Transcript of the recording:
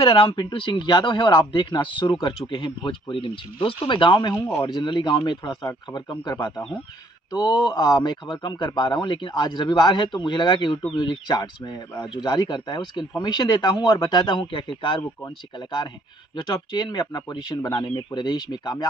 मेरा नाम पिंटू सिंह यादव है और आप देखना शुरू कर चुके हैं भोजपुरी रिमझिम। दोस्तों, मैं गांव में हूं और जनरली गांव में थोड़ा सा खबर कम कर पाता हूं, तो मैं खबर कम कर पा रहा हूं, लेकिन आज रविवार है तो मुझे लगा कि YouTube music charts में जो जारी करता है उसकी इन्फॉर्मेशन देता हूं और बताता हूं कि आखिरकार वो कौन से कलाकार हैं जो टॉप 10 में अपना पोजीशन बनाने में पूरे देश में कामयाब।